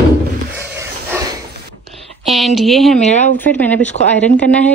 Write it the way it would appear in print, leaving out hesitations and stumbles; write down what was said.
And ये है मेरा आउटफिट, मैंने अब इसको आयरन करना है।